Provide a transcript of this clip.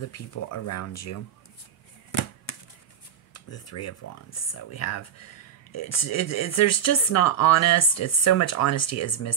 The people around you. The Three of Wands. So we have, there's just not honest. It's so much honesty is missing.